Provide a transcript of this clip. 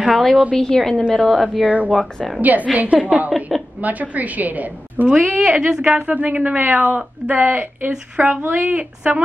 Holly will be here in the middle of your walk zone. Yes, thank you, Holly. Much appreciated. We just got something in the mail that is probably someone.